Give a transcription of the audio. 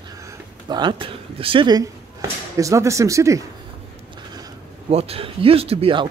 But the city is not the same city. What used to be out.